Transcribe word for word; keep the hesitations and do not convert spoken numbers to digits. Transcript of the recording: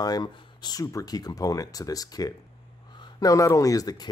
Super key component to this kit. Now, not only is the